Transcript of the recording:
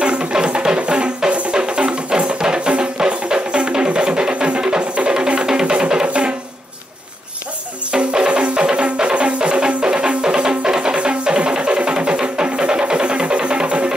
(no speech)